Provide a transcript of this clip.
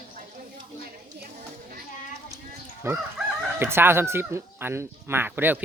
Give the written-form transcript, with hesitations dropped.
โอ้ย เป็น 20 30 อันหมากพุ้นเด้อ